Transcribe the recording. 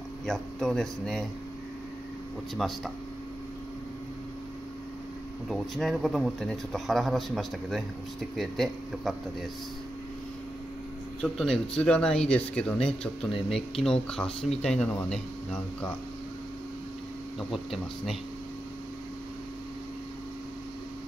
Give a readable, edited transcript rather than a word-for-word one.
やっとですね、落ちました。本当落ちないのかと思ってね、ちょっとハラハラしましたけどね、落ちてくれてよかったです。ちょっとね、映らないですけどね、ちょっとね、メッキのカスみたいなのはね、なんか残ってますね。